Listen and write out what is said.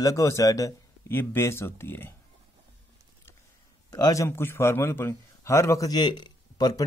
लगा हुआ साइड है, ये बेस होती है। तो आज हम कुछ फार्मूले पढ़ेंगे। हर वक्त ये।